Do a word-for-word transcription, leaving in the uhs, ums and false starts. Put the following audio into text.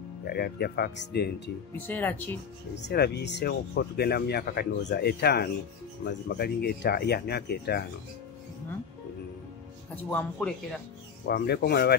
Yali yafa accident. Biseera ki? Ebiseera biyiseewoko, tugenda mu myaka kati ndowooza etaano, amazima galinga etaano, ya myaka etaano. Mhm. Mm. Kati bwamukulekera? Bwamuleka omwana.